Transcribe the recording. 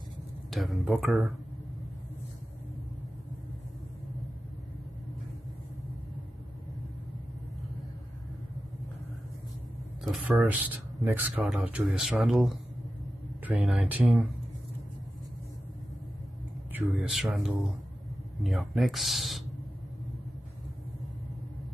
Devin Booker. The first Knicks card of Julius Randle, 2019. Julius Randle, New York Knicks.